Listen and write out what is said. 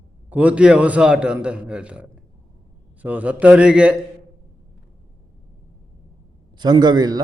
ಕೋತಿಯ ಹೊಸ ಆಟ ಅಂತ ಹೇಳ್ತಾರೆ. ಸೊ ಸತ್ತವರಿಗೆ ಸಂಘವಿಲ್ಲ.